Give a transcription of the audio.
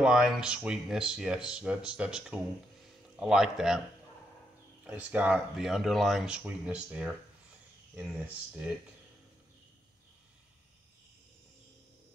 Underlying sweetness, yes, that's cool. I like that. It's got the underlying sweetness there in this stick.